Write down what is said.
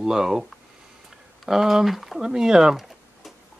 Low. Let me.